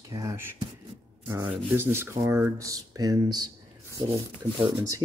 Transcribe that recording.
Cash, business cards, pens, little compartments.